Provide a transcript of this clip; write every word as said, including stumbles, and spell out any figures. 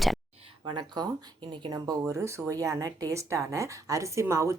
வணக்கம். இன்றைக்கி நம்ம ஒரு சுவையான டேஸ்ட்டான அரிசி மாவு.